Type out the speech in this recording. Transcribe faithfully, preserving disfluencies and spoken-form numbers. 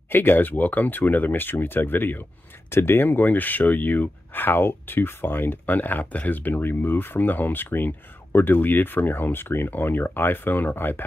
Hey guys, welcome to another Mister Mutech video. Today I'm going to show you how to find an app that has been removed from the home screen or deleted from your home screen on your iPhone or iPad.